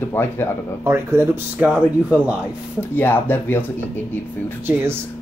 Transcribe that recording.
Up liking it, I don't know. Or it could end up scarring you for life. Yeah, I'll never be able to eat Indian food. Cheers.